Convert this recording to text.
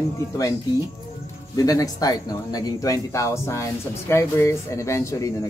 2020, doon na nag-start, no? Naging 20,000 subscribers and eventually, no,